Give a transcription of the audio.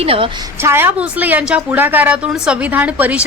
छाया भोसले यांच्या पुढाकारातून संविधान परिषद.